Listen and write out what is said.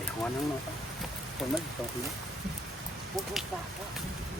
ฮ้อนทั้งหมด ฝนมันตกนะ โอ้โห ฟ้า